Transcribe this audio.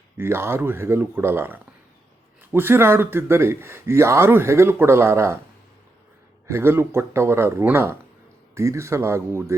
ಯಾರೂ ಹೆಗಲು ಕೊಡಲಾರ. ಉಸಿರಾಡುತ್ತಿದ್ದರೆ ಯಾರೂ ಹೆಗಲು ಕೊಡಲಾರ. ಹೆಗಲು ಕೊಟ್ಟವರ ಋಣ ತೀರಿಸಲಾಗುವುದೇ.